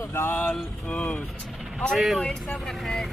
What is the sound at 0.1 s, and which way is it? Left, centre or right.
Music, left.